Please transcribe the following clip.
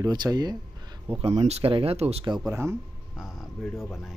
Video चाहिए वो comments करेगा तो उसका ऊपर हम वीडियो बनाएंगे।